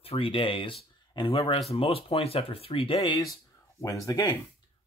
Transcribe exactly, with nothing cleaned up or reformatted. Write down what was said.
three days, and whoever has the most points after three days wins the game.